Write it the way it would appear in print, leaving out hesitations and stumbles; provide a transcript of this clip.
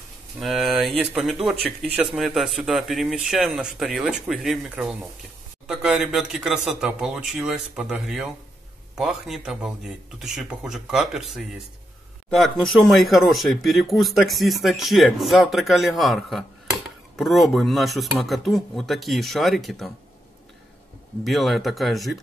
Есть помидорчик. И сейчас мы это сюда перемещаем в нашу тарелочку и греем в микроволновке. Вот такая, ребятки, красота получилась. Подогрел. Пахнет обалдеть. Тут еще и, похоже, каперсы есть. Так, ну что, мои хорошие, перекус таксиста чек, завтрак олигарха. Пробуем нашу смакоту. Вот такие шарики там. Белая такая жидкость.